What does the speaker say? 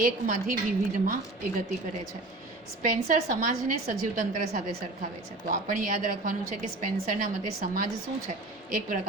એકમાંથી વિવિધમાં એ ગતિ કરે છે. સ્પેન્સર સમાજને સજીવ તંત્ર સાથે સરખાવે છે. તો આ પણ યાદ રાખવાનું છે કે સ્પેન્સરના મતે સમાજ શું છે? એક પ્રકાર.